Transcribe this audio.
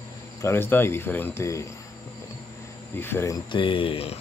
Claro está, hay diferente.